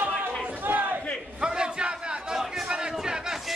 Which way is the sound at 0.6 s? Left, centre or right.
Right.